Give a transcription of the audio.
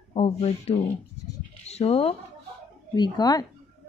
over 2. So we got